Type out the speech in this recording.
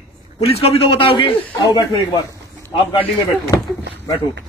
Police को भी तो बताओगे। आओ बैठो एक बार, आप गाड़ी में बैठो, बैठो।